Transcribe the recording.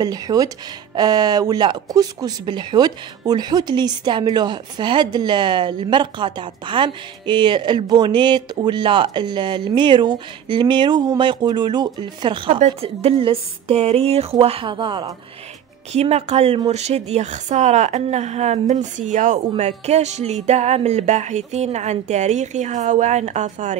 بالحوت ولا كسكس بالحوت. والحوت اللي يستعملوه في هاد المرقه تاع الطعام البونيط ولا الميرو. الميرو هما يقولوا له الفرخه. غابة دلس تاريخ وحضارة، كما قال المرشد يا خسارة أنها منسية وما كاش اللي دعم الباحثين عن تاريخها وعن آثارها.